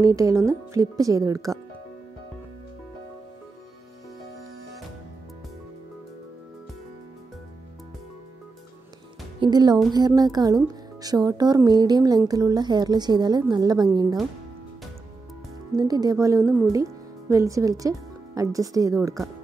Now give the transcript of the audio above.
പോണിടെയിലൊന്ന് flip ചെയ്തെടുക്കുക. ഇത് long ഹെയറിനേക്കാളും short or medium ലെങ്ത്തിലുള്ള ഹെയറിൽ ചെയ്താൽ നല്ല ഭംഗിയുണ്ടാവും. എന്നിട്ട് ഇതേപോലെ ഒന്ന് മുടി വലിച്ച് വലിച്ച് അഡ്ജസ്റ്റ് ചെയ്ത് കൊടുക്കുക.